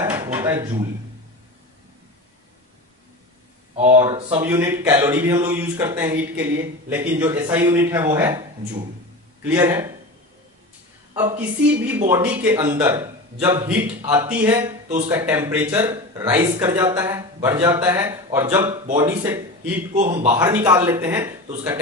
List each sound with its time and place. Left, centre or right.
0.0 s a sound: centre
3.7 s speech: right; by 9.8 s centre
11.8 s a man's voice: centre